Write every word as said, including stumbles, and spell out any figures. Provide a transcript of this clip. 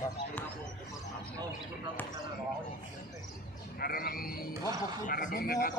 Para bang, para bang.